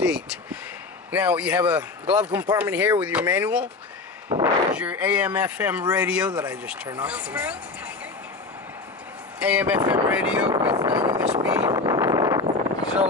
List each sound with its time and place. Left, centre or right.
0.0 s a sound: centre
1.1 s speech: centre
9.4 s speech: centre
10.5 s speech: centre
10.9 s speech: centre
11.4 s a sound: centre